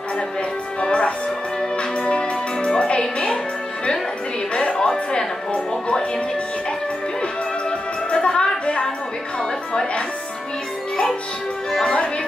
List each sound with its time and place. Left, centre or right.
1.8 s music: left
4.7 s music: left
8.1 s music: left